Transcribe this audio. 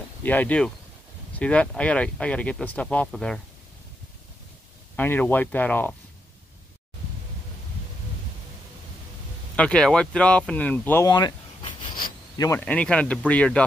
Yeah, I do. See that? I gotta get this stuff off of there. I need to wipe that off. Okay, I wiped it off and then blow on it. You don't want any kind of debris or dust.